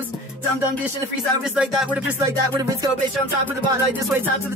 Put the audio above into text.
Dumb, dumb dish in the freestyle wrist like that, with a wrist like that, with a wrist go bass drum top with a bot like this way, top to the.